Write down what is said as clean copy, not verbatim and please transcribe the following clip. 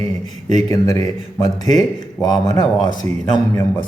ಏಕೆಂದರೆ ಮಧ್ಯೆ ವಾಮನವಾಸೀನಂ ಎಂಬ.